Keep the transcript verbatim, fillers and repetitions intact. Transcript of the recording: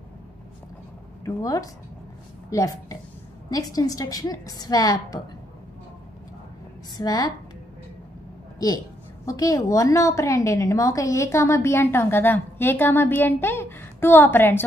Towards left. Next instruction swap, swap A. Okay, one operand ఏనండి. మా ఒక ఏ comma B అంటాం కదా, ఏ కామా బి అంటే టూ ఆపరాండ్స్.